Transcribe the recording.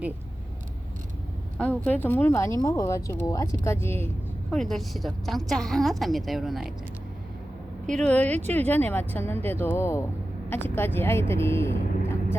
아유, 그래도 물 많이 먹어가지고 아직까지 소리 들으시죠? 짱짱하답니다. 요런 아이들. 비를 일주일 전에 맞췄는데도 아직까지 아이들이 짱짱.